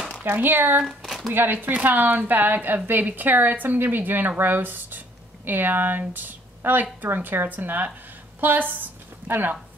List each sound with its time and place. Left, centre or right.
0.2 s speech: right
0.8 s a sound: centre
1.3 s speech: right
1.7 s a woman's voice: right